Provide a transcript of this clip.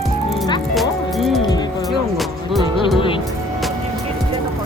쌌고. 이런 거.